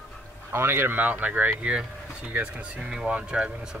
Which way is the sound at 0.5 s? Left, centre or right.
Right.